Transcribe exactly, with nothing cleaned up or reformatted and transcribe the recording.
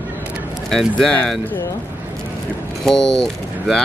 And then Two. You pull that.